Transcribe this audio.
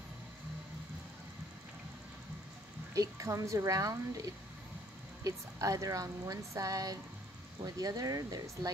It comes around, it's either on one side or the other. There's light.